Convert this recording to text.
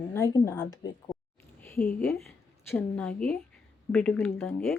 ಚೆನ್ನಾಗಿ ನಾದಬೇಕು. ಹೀಗೆ ಚೆನ್ನಾಗಿ ಬಿಡುವಿಲ್ದಂಗೆ.